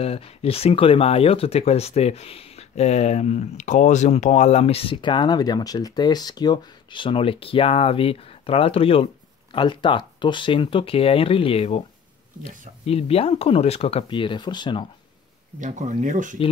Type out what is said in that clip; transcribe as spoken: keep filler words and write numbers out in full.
Il Cinco de Mayo, tutte queste ehm, cose un po' alla messicana. Vediamo, c'è il teschio, ci sono le chiavi. Tra l'altro io al tatto sento che è in rilievo. Yes. Il bianco non riesco a capire, forse no. Bianco no, il nero sì. Il